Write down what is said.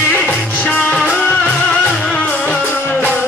शान।